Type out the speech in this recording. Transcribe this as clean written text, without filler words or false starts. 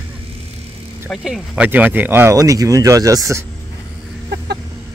화이팅! 화이팅, 화이팅. 아, 언니 기분 좋아졌어.